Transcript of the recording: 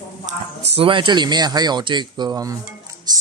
此外，这里面还有这个。